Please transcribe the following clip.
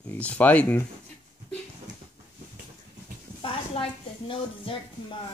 He's fighting. Fight like there's no dessert tomorrow.